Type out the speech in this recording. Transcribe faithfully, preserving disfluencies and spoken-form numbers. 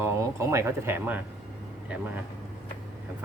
ของของใหม่เขาจะแถมมา แถมมา